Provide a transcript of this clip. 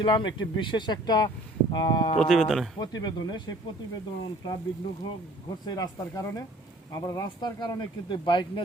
একটি বিশেষ একটা প্রতিবেদনে। সেই প্রতিবেদনটা বিঘ্ন ঘটছে রাস্তার কারণে। আমরা রাস্তার কারণে কিন্তু বাইক নিয়ে।